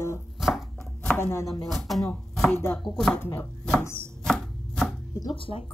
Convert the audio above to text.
Banana milk, ano, with the coconut milk, guys. It looks like.